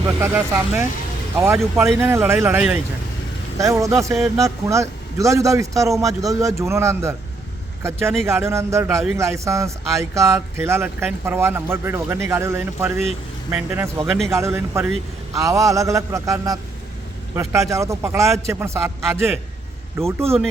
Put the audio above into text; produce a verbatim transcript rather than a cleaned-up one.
ભ્રષ્ટાચાર સામે અવાજ ઉપાડીને લડાઈ લડાઈ રહી છે. ત્યારે વડોદરા શહેરના ખૂણા જુદા જુદા વિસ્તારોમાં, જુદા જુદા ઝોનોના અંદર કચ્ચાની ગાડીઓના અંદર driving licence, I card, થેલા લટકાઈને ફરવા, નંબર પ્લેટ વગરની ગાડીઓ લઈને ફરવી, મેન્ટેનન્સ વગરની ગાડીઓ લઈને ફરવી, આવા અલગ અલગ પ્રકારના ભ્રષ્ટાચારો તો પકડાયા જ છે, પણ સાત આજે ડોર ટુ ડોરની.